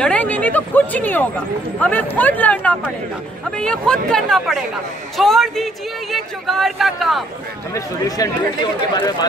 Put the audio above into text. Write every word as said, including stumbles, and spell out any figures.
लड़ेंगे नहीं तो कुछ नहीं होगा। हमें खुद लड़ना पड़ेगा, हमें ये खुद करना पड़ेगा। छोड़ दीजिए ये जुगाड़ का काम। हमें सोल्यूशन ढूंढ के उनके बारे में बात।